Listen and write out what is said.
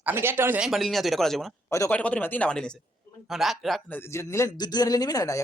আপনি কি একটা এক বান্ডিল নিয়ে তো এটা করা যাবে না? হয়তো কয়টা কত তিনটা বান্ডিল নিছে। এখন রাখ রাখ, যেটা নিলে দুইটা নিলে নিবি না না।